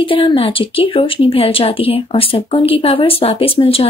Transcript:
तरह मैजिक की रोशनी फैल जाती है और सबको उनकी पावर्स वापस मिल जाती।